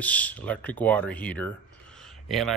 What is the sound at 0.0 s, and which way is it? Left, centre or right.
Speech, centre.